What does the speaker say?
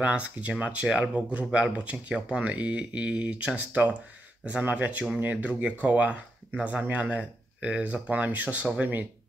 gdzie macie albo grube, albo cienkie opony i często zamawiacie u mnie drugie koła na zamianę z oponami szosowymi.